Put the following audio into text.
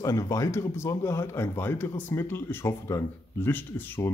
Eine weitere Besonderheit, ein weiteres Mittel, ich hoffe, dein Licht ist schon.